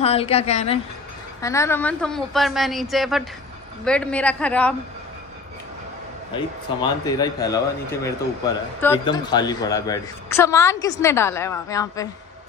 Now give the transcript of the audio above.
हाल क्या कहना है, है ना रमन, तुम ऊपर मैं नीचे, बट बेड मेरा खराब। भाई सामान तेरा ही फैला हुआ नीचे, मेरे तो ऊपर है, एकदम खाली पड़ा है बेड। सामान किसने डाला है वहाँ यहाँ पे?